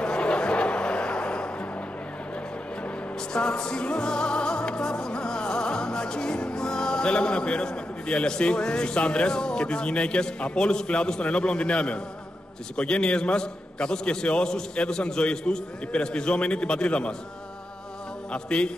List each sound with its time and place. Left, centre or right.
0.0 s music: centre
3.3 s music: centre
12.7 s a man's voice: centre
18.3 s a man's voice: centre